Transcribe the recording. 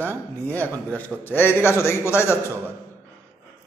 নিয়ে এখন বিরাজ করছে। এই এদিকে আসো দেখি, কোথায় যাচ্ছ আবার?